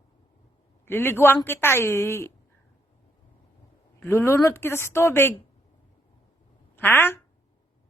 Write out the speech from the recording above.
Liliguan kita eh. Lulunod kita sa tubig. Ha?